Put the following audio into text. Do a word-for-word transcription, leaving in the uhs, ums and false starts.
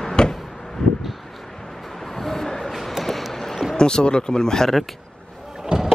ونصور لكم المحرك.